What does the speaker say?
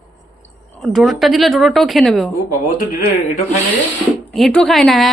ডোরটা দিলে ডোরটাও খেয়ে নেবে ও। ও বাবা, ও তো এটা খায় না রে। এঁটো খায় না।